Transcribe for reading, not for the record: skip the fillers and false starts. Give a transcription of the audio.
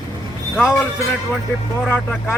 కావలసినటువంటి పోరాట.